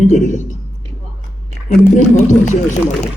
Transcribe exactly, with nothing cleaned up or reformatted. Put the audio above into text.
घरी जाता आणि ते महत्त्वाचे आहे असं मला वाटतं.